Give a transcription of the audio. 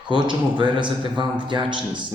Хочемо виразити вам вдячність.